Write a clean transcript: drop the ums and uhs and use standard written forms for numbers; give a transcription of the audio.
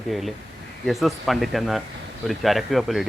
SS Pandit എന്ന ഒരു ചരക്ക് കപ്പൽ.